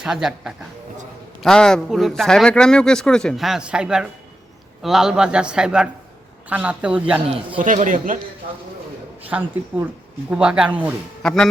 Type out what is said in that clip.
হাজার টাকা। হ্যাঁ, পুরো টাকাই- সাইবার ক্রাইমেও কেস করেছেন? হ্যাঁ, সাইবার, লালবাজার সাইবার থানাতেও জানিয়েছি। কোথায় বাড়ি আপনার? শান্তিপুর গোবাগার মোড়ে। আপনার?